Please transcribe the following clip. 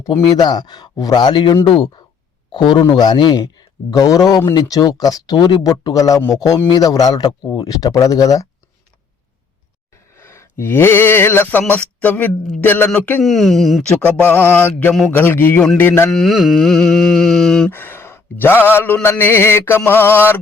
మీద వ్రాలియుండు కోరును గాని గౌరవమునిచ్చు కస్తూరి బొట్టుగల ముఖం మీద వ్రాలుటకు ఇష్టపడదు కదా. ఏల సమస్త విద్యలను కించుక భాగ్యము గల్గియుండినన్ జాలుననేక.